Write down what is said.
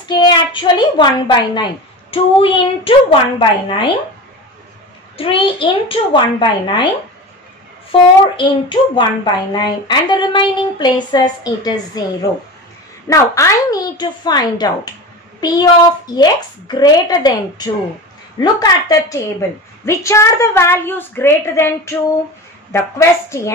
K actually 1 by 9. 2 into 1 by 9, 3 into 1 by 9, 4 into 1 by 9, and the remaining places it is 0. Now I need to find out P of x greater than 2. Look at the table. Which are the values greater than 2? The question